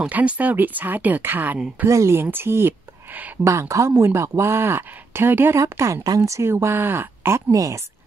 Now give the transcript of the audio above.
ของท่านเซอร์ริชาร์ดเดอคานเพื่อเลี้ยงชีพ บางข้อมูลบอกว่า เธอได้รับการตั้งชื่อว่าแอกเนส